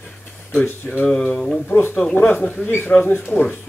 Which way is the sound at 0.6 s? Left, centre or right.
Centre.